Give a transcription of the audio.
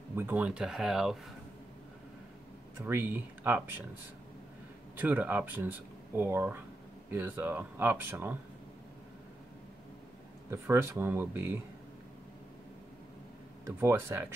We're going to have three options. Two of the options is optional. The first one will be the voice action.